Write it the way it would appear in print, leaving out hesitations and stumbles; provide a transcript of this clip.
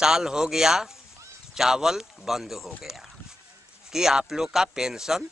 साल हो गया, चावल बंद हो गया कि आप लोग का पेंशन।